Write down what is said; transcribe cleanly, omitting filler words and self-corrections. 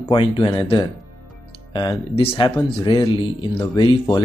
Point to another, and this happens rarely in the very